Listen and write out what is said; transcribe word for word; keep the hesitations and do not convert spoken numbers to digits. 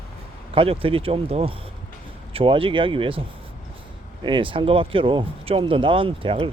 가족들이 좀 더 좋아지게 하기 위해서 예, 상급학교로 좀 더 나은 대학을.